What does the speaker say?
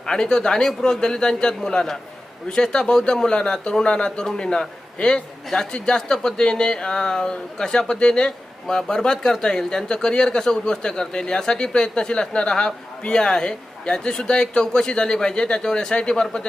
आणि तो जाणीवपूर्वक दलितांच्याच मुलांना, विशेषतः बौद्ध मुलांना, तरुणांना, तरुणींना हे जास्तीत जास्त पद्धतीने कशा पद्धतीने बर्बाद करता येईल, त्यांचं करिअर कसं उद्ध्वस्त करता येईल यासाठी प्रयत्नशील असणारा हा PI आहे. याचीसुद्धा एक चौकशी झाली पाहिजे. त्याच्यावर SIT मार्फत.